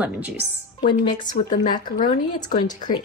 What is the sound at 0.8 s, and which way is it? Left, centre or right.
Speech, centre.